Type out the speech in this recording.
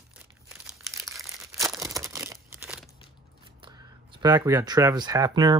This pack, we got Travis Hafner,